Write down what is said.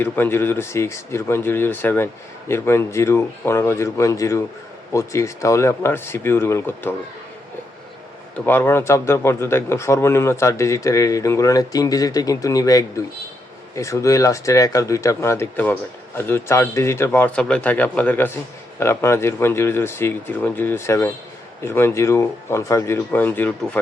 0.006, 0.007, 0.015, 0.025, তাহলে আপনার সিপিইউ রিবল করতে হবে। তো পাওয়ার বাটন চাপ দেওয়ার পর যদি একদম সর্বনিম্ন 4 ডিজিটের এই রিডিংগুলো নেয়, 3 ডিজিটে কিন্তু নিবে 1 2, এই শুধু এই লাস্টের 1 আর 2টা আপনারা দেখতে পাবেন। আর যদি 4 ডিজিটের পাওয়ার সাপ্লাই থাকে আপনাদের কাছে, তাহলে আপনারা 0.006, 0.007, 0.015, 0.025।